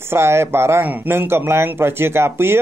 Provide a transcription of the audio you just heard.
ស្រែបារាំង និងកម្លាំងប្រជាការពារ។